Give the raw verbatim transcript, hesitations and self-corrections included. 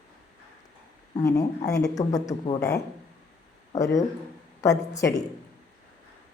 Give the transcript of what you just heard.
അങ്ങനെ അതിന്റെ തുമ്പത്ത് കൂടെ ഒരു പതിച്ചടി.